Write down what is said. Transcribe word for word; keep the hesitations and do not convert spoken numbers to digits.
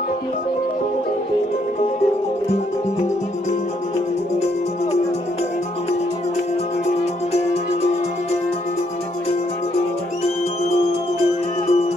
(no speech)